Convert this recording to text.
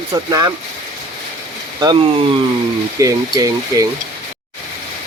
สดน้ำ เก่งเก่งเก่ง